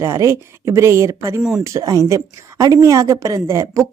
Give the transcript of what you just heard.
எபிரேயர் 13:5. அடிமையாக பிறந்த.